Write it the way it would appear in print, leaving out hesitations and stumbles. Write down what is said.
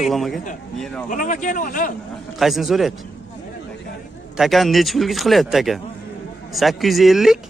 G'ulom aka? Qaysini so'rayapti? Takani necha pulga qilyapti taka? 850.